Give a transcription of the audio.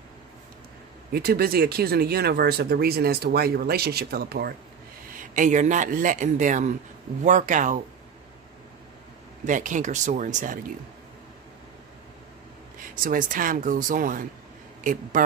You're too busy accusing the universe of the reason as to why your relationship fell apart. And you're not letting them work out that canker sore inside of you. So as time goes on, it burns.